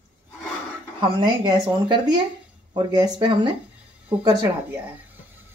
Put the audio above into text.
हमने gas on कर दिया और गैस पे हमने कुकर चढ़ा दिया है।